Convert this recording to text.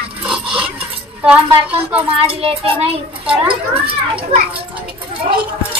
तो हम बर्तन को मांज लेते हैं इसी तरह।